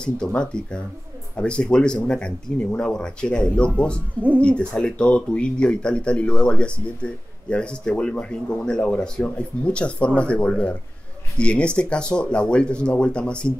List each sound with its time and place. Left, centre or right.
0.0 s speech: centre